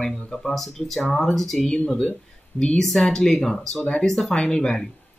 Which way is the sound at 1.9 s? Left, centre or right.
Left.